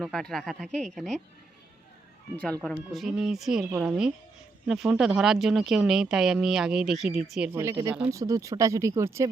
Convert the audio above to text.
কাঠ রাখা থাকে, এখানে জল গরম করে নিয়েছি। এরপর আমি মানে ফোনটা ধরার জন্য কেউ নেই, তাই আমি আগেই দেখিয়ে দিচ্ছি। এরপর ছেলেকে দেখুন শুধু ছোটাছুটি করছে।